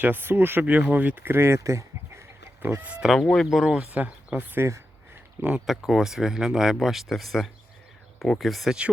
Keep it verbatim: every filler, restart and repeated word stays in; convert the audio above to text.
Часу, щоб його відкрити. Тут з травою боровся, косив. Ну, так ось виглядає, бачите, все, поки все чітко.